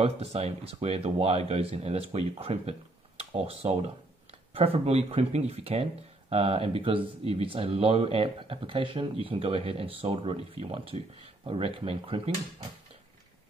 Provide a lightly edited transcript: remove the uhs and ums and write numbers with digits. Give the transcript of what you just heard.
Both the same, is where the wire goes in, and that's where you crimp it or solder. Preferably crimping if you can, and because if it's a low amp application, you can go ahead and solder it if you want to. I recommend crimping.